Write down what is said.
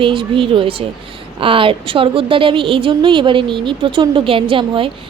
বেশ ভিড় রয়েছে। আর স্বর্গদ্বারে আমি এই জন্যই এবারে নিইনি, প্রচণ্ড গ্যাঞ্জাম হয়।